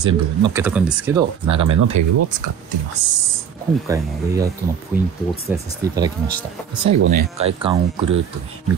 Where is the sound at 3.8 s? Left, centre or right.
Centre.